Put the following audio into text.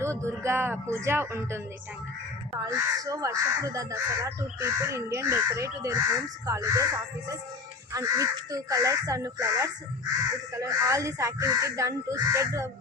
Durga పూజ ఉంటుంది. Thank you. Also worship the Dasara to people Indian decorate their homes, colleges, offices and with colors and flowers. With color, all this activity done to spread.